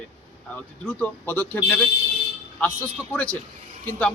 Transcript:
অতি দ্রুত পদক্ষেপ নেবে, আশ্বস্ত করেছেন। কিন্তু।